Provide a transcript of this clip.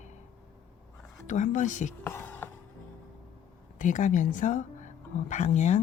또 한 번씩 대가면서 방향.